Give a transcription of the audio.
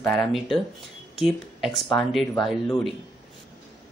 Parameter keep expanded while loading.